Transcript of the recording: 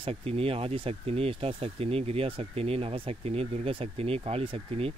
சக்தினி, ஆதிசக்தினி, இஷ்டாசக்தினி, கிரியாசக்தினி, நவசக்தினி, துர்கசக்தினி, காளி சக்தினி.